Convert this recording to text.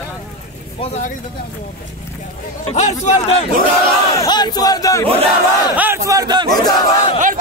Harshvardhan Harshvardhan Harshvardhan.